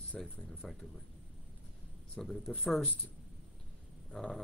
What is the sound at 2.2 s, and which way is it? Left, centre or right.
Speech, centre.